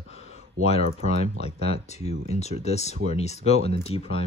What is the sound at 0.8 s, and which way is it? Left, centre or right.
Speech, right.